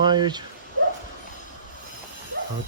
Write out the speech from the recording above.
Мають.